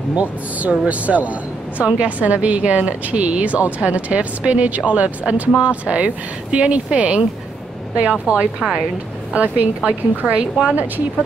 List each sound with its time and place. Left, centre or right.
0.1 s a woman's voice: right
8.5 s a woman's voice: centre
9.3 s a woman's voice: right